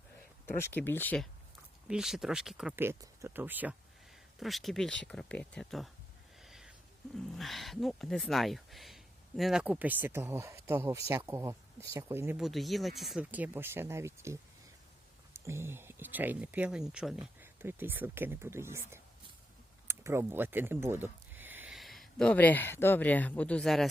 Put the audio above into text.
Трошки більше трошки кропити, то все. Трошки більше кропити, то, ну, не знаю. Не накупишся того всякого, всякої. Не буду їла ті сливки, бо ще навіть і чай не пила, нічого не. То й ті сливки не буду їсти. Пробувати не буду. Добре, добре, буду зараз.